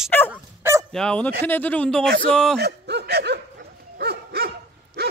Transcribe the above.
야, 오늘 큰 애들은 운동 없어.